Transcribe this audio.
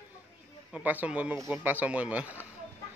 មកប៉ាសុំមួយមកកូនប៉ាសុំមួយមើល។